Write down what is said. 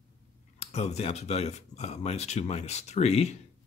of the absolute value of minus 2 minus 3.